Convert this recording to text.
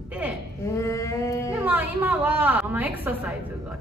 て、で、まあ今は、まあ、エクササイズが。